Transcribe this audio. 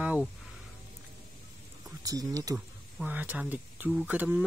Kucingnya tuh. Wah, cantik juga teman-teman.